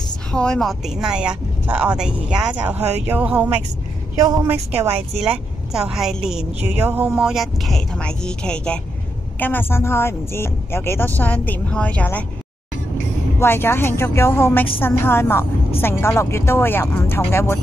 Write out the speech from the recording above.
開幕典禮啊，所以我哋而家就去 YOHO Mix。YOHO Mix 嘅位置呢，就係連住 YOHO Mall 一期同埋二期嘅。今日新開，唔知有幾多商店開咗呢？為咗慶祝 YOHO Mix 新開幕，成個6月都會有唔同嘅活。